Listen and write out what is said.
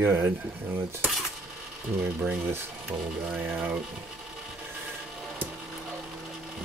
Good. And let's bring this little guy out.